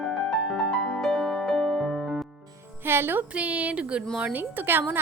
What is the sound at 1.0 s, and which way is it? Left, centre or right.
Music, centre.